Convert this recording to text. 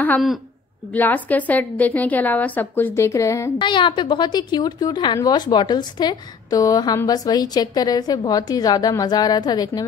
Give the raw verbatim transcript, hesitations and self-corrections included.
हम ग्लास के सेट देखने के अलावा सब कुछ देख रहे हैं। यहाँ पे बहुत ही cute cute hand wash bottles थे, तो हम बस वही चेक कर रहे थे। बहुत ही ज्यादा मजा आ रहा था देखने में।